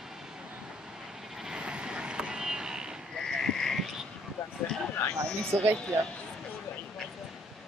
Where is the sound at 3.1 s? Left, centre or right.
Centre.